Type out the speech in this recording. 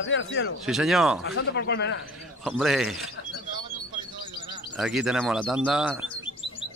Hacia el cielo. Sí, señor. Pasando por Colmenar. Hombre. Aquí tenemos la tanda.